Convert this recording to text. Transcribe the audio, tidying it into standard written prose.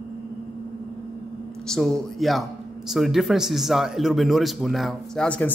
So yeah, so the difference is a little bit noticeable now. So as you can